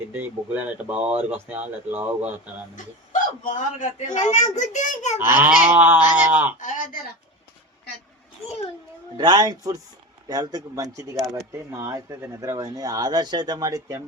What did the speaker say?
తింటే ఈ బొగ్గులు ఎట్లా బాగా వస్తాయా లేకపోతే లావుగా వస్తాడా అనేది. డ్రాయింగ్ ఫుడ్స్ హెల్త్కి మంచిది కాబట్టి మా ఆశ అయితే నిద్రపోయింది. ఆదర్శ అయితే మరి.